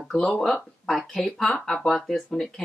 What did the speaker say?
Glow Up by Kaepop. I bought this when it came